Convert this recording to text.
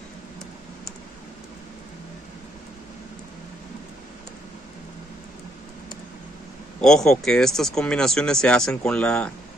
Ojo que estas combinaciones se hacen con la